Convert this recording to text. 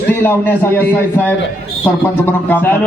लावण्यासाठी PSI साहेब सरपंच म्हणून काम. चालू.